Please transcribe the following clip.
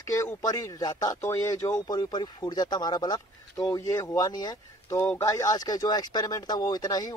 के ऊपर ही रहता तो ये जो ऊपर ऊपर ही फूट जाता हमारा बल्ब, तो ये हुआ नहीं है। तो गाइस आज का जो एक्सपेरिमेंट था वो इतना ही।